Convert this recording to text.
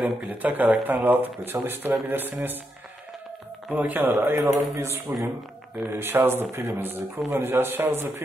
Pili takaraktan rahatlıkla çalıştırabilirsiniz. Bunu kenara ayıralım. Biz bugün şarjlı pilimizi kullanacağız. Şarjlı pil.